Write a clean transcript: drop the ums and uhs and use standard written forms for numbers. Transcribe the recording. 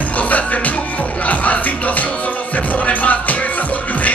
Cosas de lujo, la situación solo se pone más gruesa. Soy un